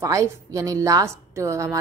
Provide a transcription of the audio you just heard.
5 यानी लास्ट हमारा।